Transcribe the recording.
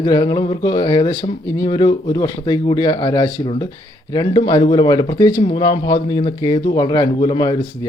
ഗ്രഹങ്ങളും ഇവർക്ക് ഏകദേശം ഇനിയൊരു വർഷത്തേക്ക് കൂടി ആ രാശിയിലുണ്ട്. രണ്ടും അനുകൂലമായിട്ട്, പ്രത്യേകിച്ചും മൂന്നാം ഭാവത്തിൽ നിൽക്കുന്ന കേതു വളരെ അനുകൂലമായൊരു സ്ഥിതിയാണ്.